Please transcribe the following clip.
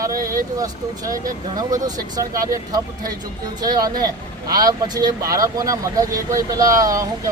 એ જ વસ્તુ છે કે ઘણું બધું શિક્ષણ કાર્ય ઠપ થઈ ચૂક્યું છે અને આ પછી એ બાળકોના મગજ એ કોઈ પેલા શું.